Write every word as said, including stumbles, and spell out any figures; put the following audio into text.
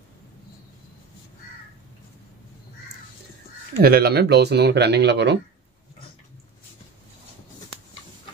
இதில் எல்லாமே ப்ளவுஸ் வந்து உங்களுக்கு ரன்னிங்கில் வரும்.